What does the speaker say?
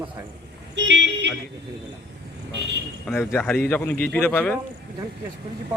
আজকে মানে যে হারিয়ে যখন গিয়ে ফিরে পাবে। যখন কেস করেছি।